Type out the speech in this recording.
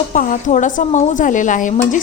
पहा, थोडासा मऊ झालेला आहे, म्हणजे.